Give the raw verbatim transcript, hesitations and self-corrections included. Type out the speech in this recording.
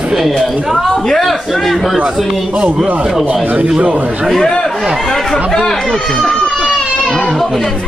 Fan. Yes! Can be heard singing Oh, right. Carolina. Yes, that's a fact. I'm doing good, thank you.